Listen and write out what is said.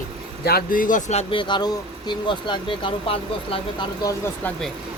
যার 2 গজ লাগবে, কারো 3 গজ লাগবে, কারো 5 গজ লাগবে, কারো 10 গজ লাগবে।